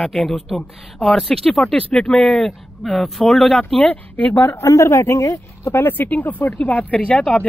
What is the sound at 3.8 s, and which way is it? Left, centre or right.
Speech, left.